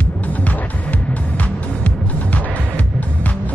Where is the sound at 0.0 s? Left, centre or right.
Left.